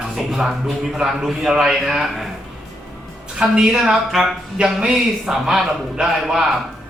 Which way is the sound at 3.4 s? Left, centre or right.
Centre.